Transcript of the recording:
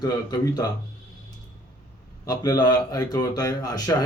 कविता आपल्याला ऐकवत आहे. आशा आहे.